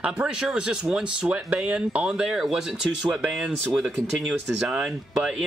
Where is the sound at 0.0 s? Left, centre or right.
Centre.